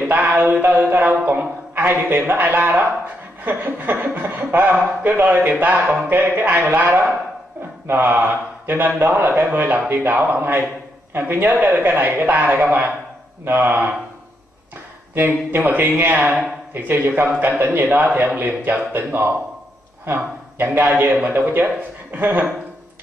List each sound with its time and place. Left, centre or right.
0.1 s a man's voice: right
15.1 s a man's voice: right
20.5 s a man's voice: right
20.8 s a man's voice: right